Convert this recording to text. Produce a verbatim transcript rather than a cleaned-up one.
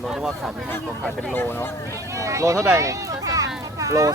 โลนึกว่าขายไม่หาตัวขายเป็นโลเนาะ โลเท่าใดเนี่ย โล